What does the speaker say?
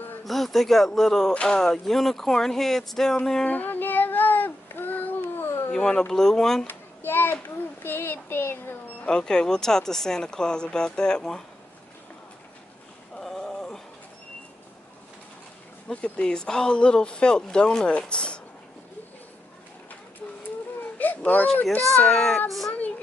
Look, they got little unicorn heads down there. Mommy, I want a blue one. You want a blue one? Yeah, blue, blue, blue. Okay, we'll talk to Santa Claus about that one. Look at these. Oh, little felt donuts. Large gift sacks.